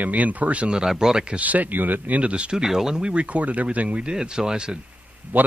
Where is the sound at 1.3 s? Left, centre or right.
Right.